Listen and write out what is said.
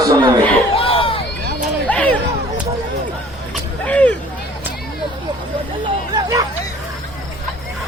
వస్తుంది మీకు.